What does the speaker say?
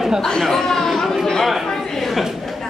No. All right.